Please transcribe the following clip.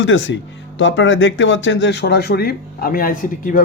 খুলতেছি। তো আপনারা দেখতে পাচ্ছেন যে সরাসরি আমি আইসিটি কীভাবে।